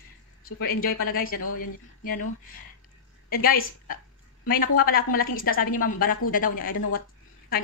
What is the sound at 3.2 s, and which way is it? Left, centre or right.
A woman's voice, left.